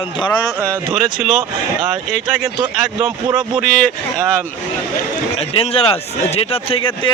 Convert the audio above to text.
ধরেছিল। এইটা কিন্তু একদম পুরোপুরি ডেঞ্জারাস, যেটা থেকে।